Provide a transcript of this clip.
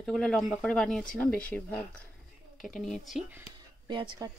যতগুলো লম্বা করে বানিয়েছিলাম বেশিরভাগ কেটে নিয়েছি। পেঁয়াজ কাটছি।